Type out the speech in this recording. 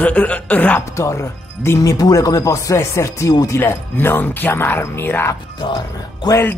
Raptor, dimmi pure come posso esserti utile. Non chiamarmi Raptor. Quel